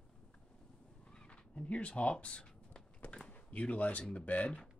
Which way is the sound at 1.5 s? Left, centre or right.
Left.